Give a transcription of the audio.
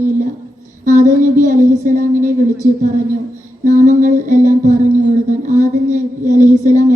ആദം നബി അലൈഹിസ്സലാമിനെ വിളിച്ചു പറഞ്ഞു നാമങ്ങൾ എല്ലാം പറഞ്ഞു കൊടുക്കാൻ. ആദം നബി അലൈഹിസ്സലാം.